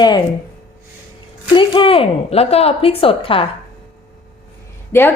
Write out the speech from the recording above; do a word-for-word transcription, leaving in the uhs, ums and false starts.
ง พริกแห้งแล้วก็พริกสดค่ะ เดี๋ยว